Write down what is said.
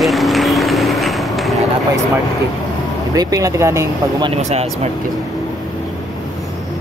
Yan, napa smart key. I-briefing lang ganing pag human nimo sa smart key.